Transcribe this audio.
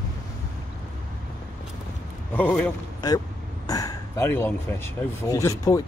Oh, yeah. Very long fish, over 40. You just pull it.